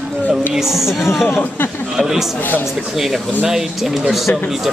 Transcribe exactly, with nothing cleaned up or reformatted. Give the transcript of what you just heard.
Elise, Elise becomes the queen of the night. I mean, there's so many different.